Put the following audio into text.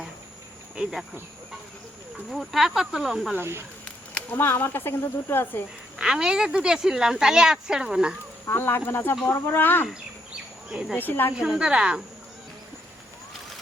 এই দেখো বুটা কত লম্বা লম্বা। ওমা, আমার কাছে কিন্তু দুটো আছে। আমি এই যে দুটো ছিললাম, তাহলে আর ছেড়বো না। আর লাগবে না, যা বড় বড় আম। এই দেখো, কি বেশি লাগবে না। সুন্দর আম।